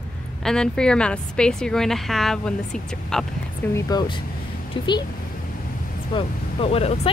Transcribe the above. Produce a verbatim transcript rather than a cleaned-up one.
And then for your amount of space you're going to have when the seats are up, it's gonna be about two feet. That's about, about what it looks like.